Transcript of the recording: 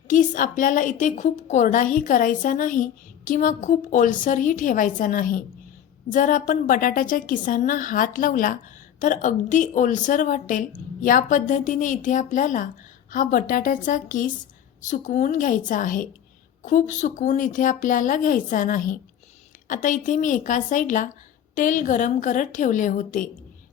किस आपल्याला इथे खूप कोरडाही करायचा नाही किंवा खूप ओलसरही ठेवायचा नाही. जर आपण बटाट्याच्या किसांना हात लावला तर अगदी ओलसर वाटेल या पद्धतीने इथे आपल्याला हा बटाट्याचा किस सुकवून घ्यायचा आहे. खूप सुकवून इथे आपल्याला घ्यायचा नाही. आता इथे मी एका साईडला तेल गरम करत ठेवले होते.